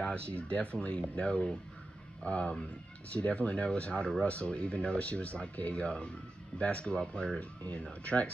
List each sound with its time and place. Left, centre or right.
0.0 s speech: left
7.3 s speech: left